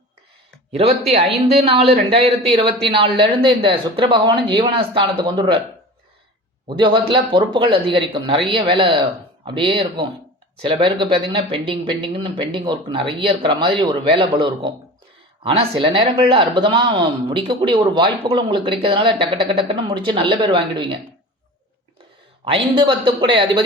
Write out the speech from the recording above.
25/4/2024 இந்த சுக்கிர பகவானும் ஜீவனஸ்தானத்துக்கு வந்துடுறார். உத்தியோகத்தில் பொறுப்புகள் அதிகரிக்கும், நிறைய வேலை அப்படியே இருக்கும். சில பேருக்கு பார்த்தீங்கன்னா பெண்டிங் பெண்டிங்னு பெண்டிங் ஒர்க் நிறைய இருக்கிற மாதிரி ஒரு வேலை பளு இருக்கும். ஆனால் சில நேரங்களில் அற்புதமாக முடிக்கக்கூடிய ஒரு வாய்ப்புகள் உங்களுக்கு கிடைக்கிறதுனால டக்கு டக்கு டக்குன்னு முடித்து நல்ல பேர் வாங்கிடுவீங்க. 5 10 கூடை அதிபதி.